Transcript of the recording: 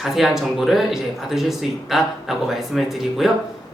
자세한 정보를 이제 받으실 수 있다라고 말씀을 드리고요.